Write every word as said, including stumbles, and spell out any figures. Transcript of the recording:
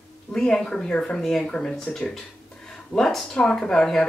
Lee Ankrum here from the Ancrum Institute. Let's talk about having